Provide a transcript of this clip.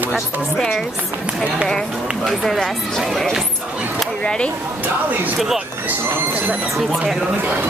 That's the stairs right there. These are the escalators. Are you ready? Good luck. Good luck to you too.